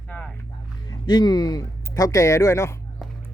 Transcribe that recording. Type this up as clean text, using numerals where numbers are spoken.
ใช่ ยิ่งเท่าแก่ด้วยเนาะ